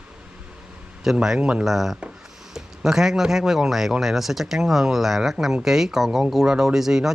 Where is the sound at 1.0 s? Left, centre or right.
Centre.